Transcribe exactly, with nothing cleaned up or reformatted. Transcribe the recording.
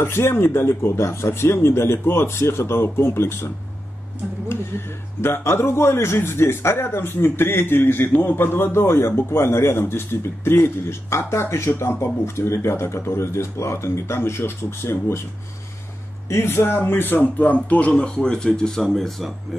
Совсем недалеко, да, совсем недалеко от всех этого комплекса. А другой лежит здесь. Да, а другой лежит здесь, а рядом с ним третий лежит, но он под водой, я буквально рядом в десяти, третий лежит. А так еще там по бухте ребята, которые здесь плавают, они говорят, там еще штук семь-восемь. И за мысом там тоже находятся эти самые.